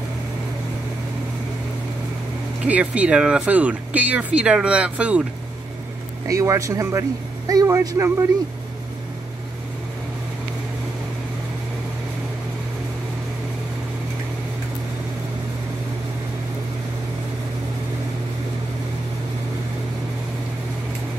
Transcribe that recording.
Get your feet out of the food. Get your feet out of that food. Are you watching him, buddy? Are you watching him, buddy?